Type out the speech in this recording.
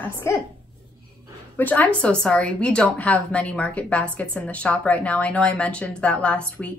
Basket, which I'm so sorry, we don't have many market baskets in the shop right now. I know I mentioned that last week.